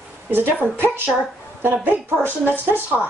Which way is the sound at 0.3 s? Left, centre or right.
Right.